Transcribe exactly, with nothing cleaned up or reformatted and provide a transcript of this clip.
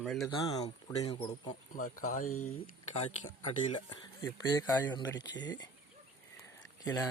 மெல்லு தான் பிடுங்கி கொடுப்போம். இந்த காய் காய்க்கும் அடியில். இப்போயே காய் வந்துடுச்சு கீழே.